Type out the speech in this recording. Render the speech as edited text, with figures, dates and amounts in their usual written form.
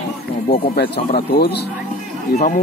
Uma boa competição para todos. E vamos.